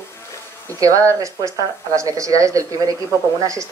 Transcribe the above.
Y que va a dar respuesta a las necesidades del primer equipo con una